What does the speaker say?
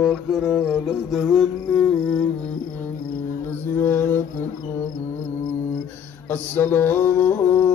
آخر العهد مني لزيارتكم. السلام.